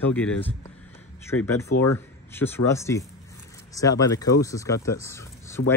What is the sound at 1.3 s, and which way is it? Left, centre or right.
Speech, left.